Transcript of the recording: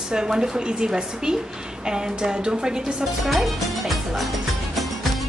Wonderful easy recipe, and don't forget to subscribe. Thanks a lot.